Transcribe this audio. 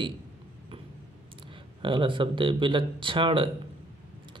अगला शब्द है विलक्षण।